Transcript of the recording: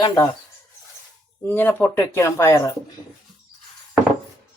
കണ്ടോ, ഇങ്ങനെ പൊട്ടിക്കണം പയറ്.